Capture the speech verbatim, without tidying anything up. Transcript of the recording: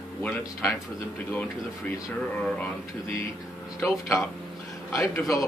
when it's time for them to go into the freezer or onto the stovetop. I've developed